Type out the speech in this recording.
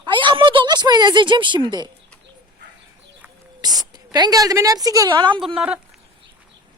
Ay ama dolaşmayın, ezeceğim şimdi. Pist, ben geldim, hepsi geliyor anam bunları.